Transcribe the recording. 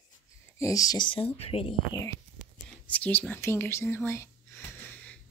It's just so pretty here. Excuse my fingers in the way.